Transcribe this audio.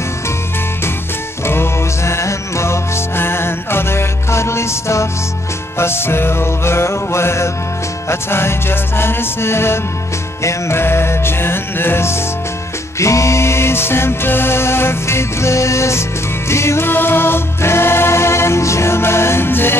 Bows and muffs and other cuddly stuffs, a silver web, a tie just and a sib. Imagine this peace and perfect bliss, dear old Benjamin.